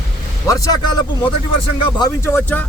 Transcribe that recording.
వర్షాకాలపు మొదటి వర్షంగా భావించవచ్చా?